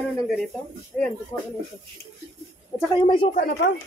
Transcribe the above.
Ano ng ganito? Ayan, kukuha ko na ito. At saka yung may suka na pa.